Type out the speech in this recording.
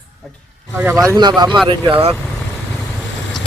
Okay, பார்த்தீங்கன்னா அப்போ அம்மா இருக்கிறாவா.